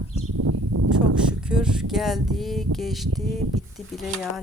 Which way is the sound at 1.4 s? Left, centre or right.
Centre.